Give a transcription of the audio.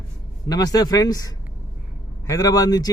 నమస్తే ఫ్రెండ్స్, హైదరాబాద్ నుంచి.